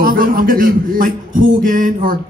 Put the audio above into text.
I'm going to be like Hogan or